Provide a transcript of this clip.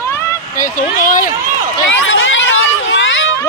เตะสูงเลย เตะสูงไม่โดนหัว